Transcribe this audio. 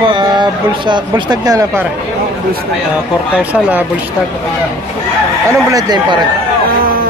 Bullstag na pare. 4,000 bullstag. Anong bloodline pare?